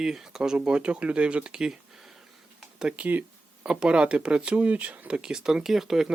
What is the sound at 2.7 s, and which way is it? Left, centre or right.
Speech, right.